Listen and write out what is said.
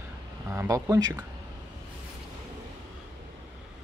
Балкончик.